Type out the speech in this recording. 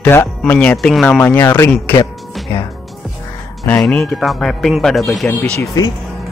Tidak menyeting namanya ring gap ya. Nah, ini kita mapping pada bagian PCV.